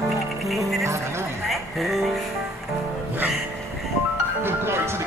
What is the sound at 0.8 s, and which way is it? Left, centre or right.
Music, right.